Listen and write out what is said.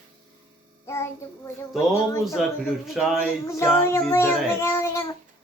В тому заключається відречення.